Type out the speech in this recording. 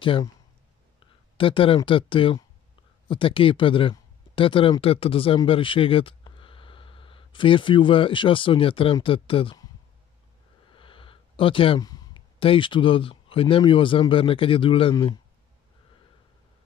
Atyám, te teremtettél a te képedre, te teremtetted az emberiséget, férfiúvá és asszonnyá teremtetted. Atyám, te is tudod, hogy nem jó az embernek egyedül lenni.